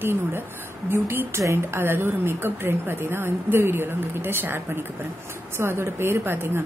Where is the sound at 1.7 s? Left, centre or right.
Right.